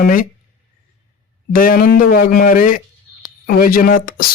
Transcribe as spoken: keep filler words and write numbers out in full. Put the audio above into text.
Dayanand Waghmare, Vaijnath.